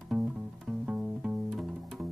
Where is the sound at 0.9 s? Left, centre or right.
Centre.